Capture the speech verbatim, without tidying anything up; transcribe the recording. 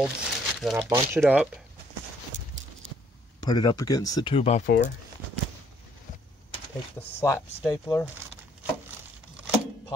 Then I bunch it up, put it up against the two by four, take the slap stapler, pop.